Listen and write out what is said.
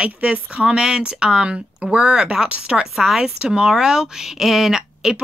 Like this comment. We're about to start size tomorrow in April.